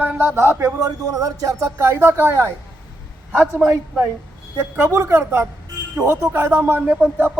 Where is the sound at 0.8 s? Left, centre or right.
Right.